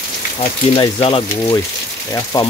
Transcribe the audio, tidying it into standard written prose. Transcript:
Aqui nas Alagoas. É a famosa.